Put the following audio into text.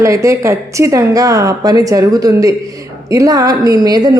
అయితే ఖచ్చితంగా ఆ పని జరుగుతుంది. ఇలా నీ మీద.